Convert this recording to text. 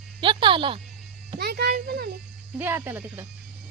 एकटा आला? नाही, काय पण आले. द्या त्याला तिकडं.